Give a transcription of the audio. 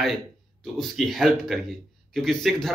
आए तो उसकी हेल्प करिए, क्योंकि सिख धर्म।